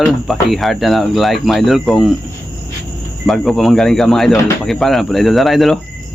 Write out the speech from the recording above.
Paki-heart na lang, like mga idol kung bago pa manggaling ka mga idol, paki-follow na po idol. Tara idol oh.